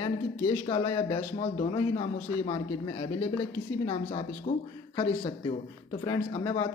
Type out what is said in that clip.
यानी कि केश काला या बेस्मॉल दोनों ही नामों से ये मार्केट में अवेलेबल है, किसी भी नाम से आप इसको खरीद सकते हो। तो फ्रेंड्स अब मैं बात